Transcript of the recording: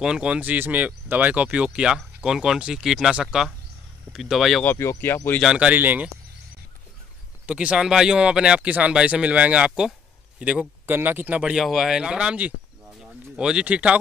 कौन कौन सी इसमें दवाई का उपयोग किया, कौन कौन सी कीटनाशक का दवाइयों का उपयोग किया, पूरी जानकारी लेंगे। तो किसान भाइयों, हम अपने आप किसान भाई से मिलवाएंगे आपको। ये देखो गन्ना कितना बढ़िया हुआ है। राम राम जी। और जी ठीक ठाक।